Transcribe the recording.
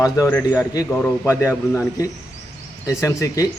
వాసుదేవరెడ్డి గారికి, గౌరవ ఉపాధ్యాయ బృందానికి, ఎస్ఎంసికి.